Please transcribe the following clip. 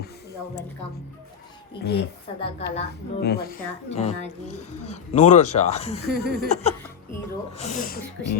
You welcome. ಹೀಗೆ ಸದಾಕಾಲ 100 ವರ್ಷ ಚೆನ್ನಾಗಿ 100 ವರ್ಷ. ಇರು, ಖುಷಿ ಖುಷಿ.